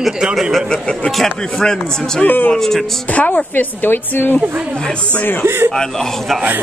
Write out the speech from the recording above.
Don't even. We can't be friends until you've watched it. Power Fist Doitsu. Yes. I love that.